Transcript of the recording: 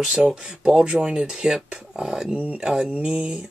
Torso, ball jointed hip, knee.